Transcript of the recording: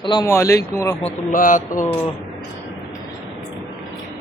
আসসালামু আলাইকুম রহমতুল্লাহ। তো।